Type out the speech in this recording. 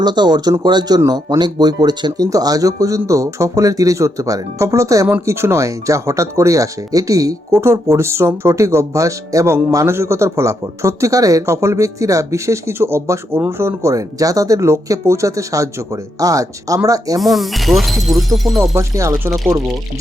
সফলতা অর্জন করার জন্য অনেক বই পড়েছেন, কিন্তু আজও পর্যন্ত সফলের তীরে চড়তে পারেন। সফলতা এমন কিছু নয় যা হঠাৎ করেই আসে। এটি কঠোর পরিশ্রম, সঠিক অভ্যাস এবং মানসিকতার ফলাফল। সত্যিকারের সফল ব্যক্তিরা বিশেষ কিছু অভ্যাস অনুসরণ করেন যা তাদের লক্ষ্যে পৌঁছাতে সাহায্য করে। আজ আমরা এমন 10টি গুরুত্বপূর্ণ অভ্যাস নিয়ে আলোচনা করব।